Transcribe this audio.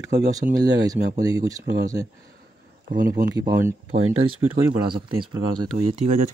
का भी ऑप्शन मिल जाएगा इसमें आपको। देखिए कुछ इस प्रकार से अपने फ़ोन की पॉइंटर स्पीड को भी बढ़ा सकते हैं इस प्रकार से। तो ये थी गाइस।